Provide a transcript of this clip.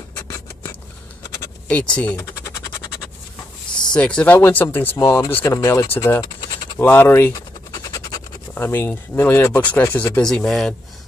18. 6. If I win something small, I'm just going to mail it to the lottery. I mean, Millionaire Book Scratcher is a busy man.